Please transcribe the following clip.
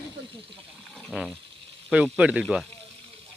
போய் உப்பு எடுத்துக்கிட்டு வா.